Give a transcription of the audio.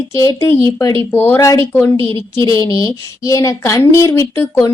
கேட்டு இப்படி போராடி கொண்டிருக்கிறேனே என கண்ணீர் விட்டு.